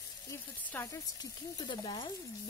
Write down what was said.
If it started sticking to the bag,